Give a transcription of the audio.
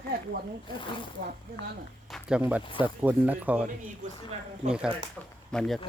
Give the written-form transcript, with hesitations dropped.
แค่ขวดนึงก็กินกลับแค่นั้นอ่ะ จังหวัดสกลนคร นี่ครับบรรยากาศ